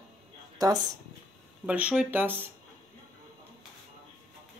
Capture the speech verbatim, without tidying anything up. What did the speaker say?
Таз. Большой таз.